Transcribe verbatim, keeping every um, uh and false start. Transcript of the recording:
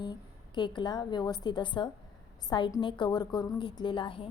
केकला व्यवस्थित असं साईडने कवर करून घेतलेलं आहे.